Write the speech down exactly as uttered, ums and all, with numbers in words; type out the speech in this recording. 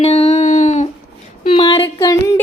Markande.